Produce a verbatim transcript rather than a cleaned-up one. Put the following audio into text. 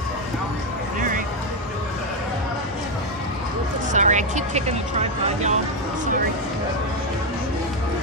All right. Sorry, I keep kicking the tripod, y'all. Sorry.